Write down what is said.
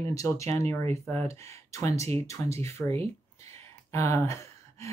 Until January 3rd, 2023.